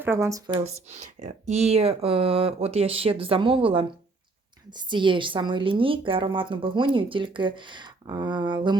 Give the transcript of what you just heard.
Fragrance Fields. І от я ще замовила з цієї ж самої лінійки ароматну бегонію, тільки лимон.